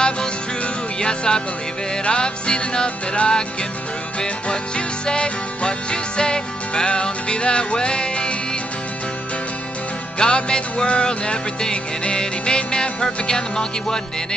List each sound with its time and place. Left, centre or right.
1.0 s music: left
10.1 s music: left